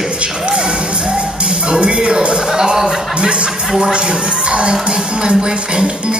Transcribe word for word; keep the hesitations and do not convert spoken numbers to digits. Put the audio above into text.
The Wheel of Misfortune. I like making my boyfriend.